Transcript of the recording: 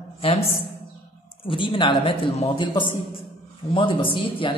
أمس، ودي من علامات الماضي البسيط. وماضي بسيط يعني.